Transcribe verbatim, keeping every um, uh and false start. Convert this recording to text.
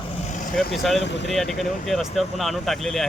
सगळे पिसाळलेले कुत्रे या ठिकाणी येऊन ते रस्त्यावर पुन्हा आणून टाकलेले आहे.